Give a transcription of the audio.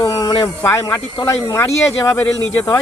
মানে পায়ে মাটির তলায় মারিয়ে যেভাবে রেল নিয়ে যেতে হয়।